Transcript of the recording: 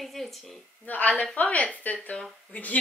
Dzieci. No ale powiedz tytuł.